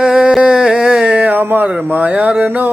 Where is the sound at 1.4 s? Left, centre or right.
Right.